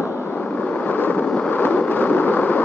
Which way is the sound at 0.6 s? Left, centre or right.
Left.